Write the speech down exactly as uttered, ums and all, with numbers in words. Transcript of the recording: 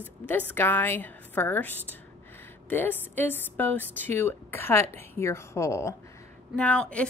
This guy first. This is supposed to cut your hole. Now, if